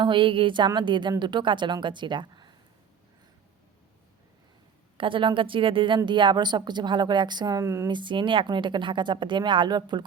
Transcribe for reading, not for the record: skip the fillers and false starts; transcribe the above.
হয়ে গিয়েছে আমার, দিয়ে দিলাম দুটো কাঁচা লঙ্কা চিরা। কাঁচা লঙ্কা চিড়ে দিয়ে দিলাম, দিয়ে আবার সব কিছু ভালো করে একসঙ্গে মিশিয়ে নিয়ে এখন এটাকে ঢাকা চাপা দিয়ে আমি আলু আর ফুলকপি।